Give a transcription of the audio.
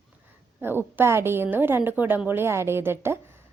ഉപ്പ് ആഡ് ചെയ്യുന്നു. 2 കുടംപുളി ആഡ് ചെയ്തിട്ട്.